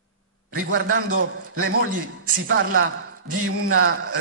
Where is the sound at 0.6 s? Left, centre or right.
Right.